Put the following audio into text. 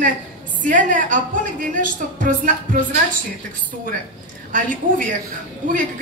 Sjene, a ponegdje i nešto prozračnije teksture, ali uvijek, uvijek.